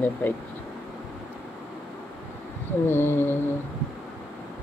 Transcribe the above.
Pai.